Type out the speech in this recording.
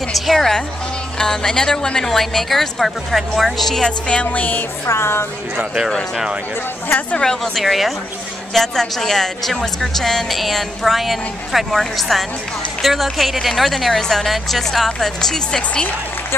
Terra, another woman winemaker is Barbara Predmore. She has family from... She's not there right now, I guess. The Paso Robles area. That's actually Jim Wiskerchen and Brian Predmore, her son. They're located in northern Arizona, just off of 260. They're